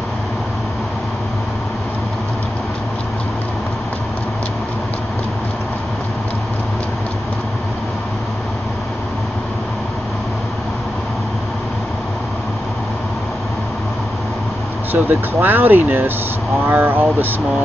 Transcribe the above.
So the cloudiness are all the small